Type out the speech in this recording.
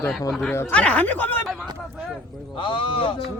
এখনো দূরে আছে। আরে আমি কমে।